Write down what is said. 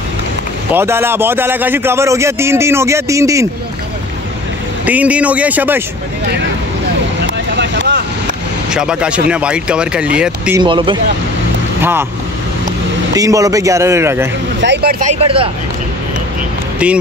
बहुत आला, बहुत आला काशिफ, कवर हो गया। 3-3 हो गया, 3-3, 3-3 हो गया। शाबाश शाबाश। काशिफ ने वाइट कवर कर ली है 3 बॉलों पे। हाँ 3 बॉलों पे 11 रन रह गए। सही पढ़, सही पढ़। 3।